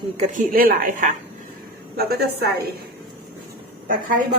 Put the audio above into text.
กะทิหลายๆค่ะ เราก็จะใส่ ตะไคร้